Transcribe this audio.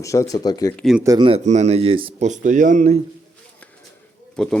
Общатися, так як інтернет в мене є постоянний. Потім.